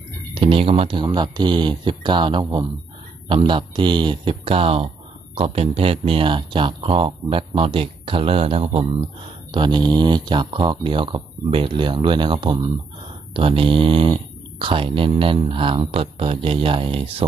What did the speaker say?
ทีนี้ก็มาถึงลำดับที่ 19 นะครับผม ลำดับที่ 19 ก็เป็นเพศเมียจากคอก Black Multi Color นะครับผม ตัวนี้จากคอกเดียวกับเบสเหลืองด้วยนะครับผม ตัวนี้ไข่แน่นๆ หางเปิดๆ ใหญ่ๆ